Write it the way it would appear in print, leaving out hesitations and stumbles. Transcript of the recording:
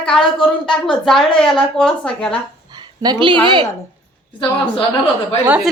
काळं करून टाकलं, जाळलं याला, कोळसा केला. नकली रे. तिचा बाप सोनार होता पहिले.